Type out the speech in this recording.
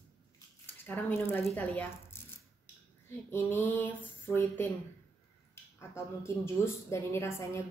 Sekarang minum lagi kali ya. Ini fruitin atau mungkin jus, dan ini rasanya